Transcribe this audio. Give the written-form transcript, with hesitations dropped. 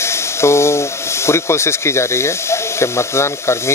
तो पूरी कोशिश की जा रही है कि मतदान कर्मी।